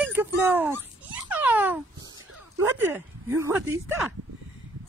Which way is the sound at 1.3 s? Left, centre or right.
Centre.